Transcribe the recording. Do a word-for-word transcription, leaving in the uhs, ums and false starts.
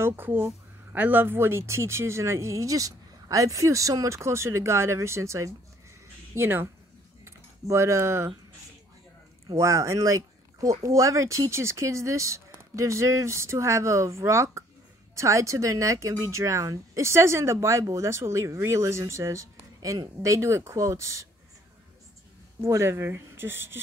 So cool. I love what he teaches, and I you just I feel so much closer to God ever since I, you know. But, uh, wow. And, like, wh- whoever teaches kids this deserves to have a rock tied to their neck and be drowned. It says in the Bible. That's what realism says. And they do it quotes. Whatever. Just, just.